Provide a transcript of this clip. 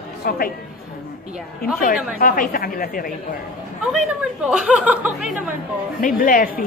Okay. Yeah. Okay In short, naman okay sa kanila si Rayver. Okay naman po. Okay naman po. May blessing.